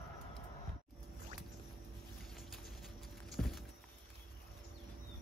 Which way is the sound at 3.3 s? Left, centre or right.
Centre.